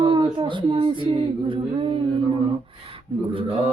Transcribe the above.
তস্মৈ শ্রী গুরুবে নমঃ। গুরু।